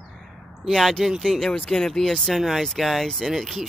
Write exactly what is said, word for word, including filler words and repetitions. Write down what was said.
Yeah, I didn't think there was gonna be a sunrise, guys, and it keeps